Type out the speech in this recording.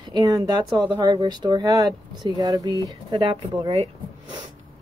And that's all the hardware store had, so you gotta be adaptable, right?